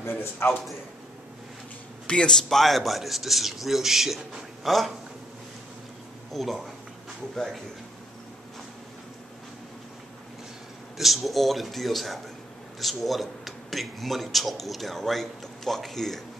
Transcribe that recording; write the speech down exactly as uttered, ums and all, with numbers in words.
Man, it's out there. Be inspired by this. This is real shit. Huh? Hold on. Go back here. This is where all the deals happen. This is where all the, the big money talk goes down, right the fuck here.